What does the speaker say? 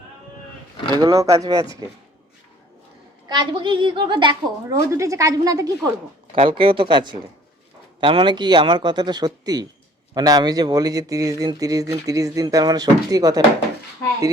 এগুলোও কাচবে আজকে? কাচবো কি কি করবো দেখো, রোদ উঠেছে, কাচবো না তো কি করবো? কালকেও তো কাচলে। তার মানে কি আমার কথাটা সত্যি? মানে আমি যে বলি যে 30 দিন 30 দিন 30 দিন, তার মানে সত্যি কথাটা? হ্যাঁ।